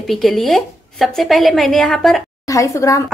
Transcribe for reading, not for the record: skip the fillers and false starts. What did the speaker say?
के लिए सबसे पहले मैंने यहाँ पर 250 ग्राम।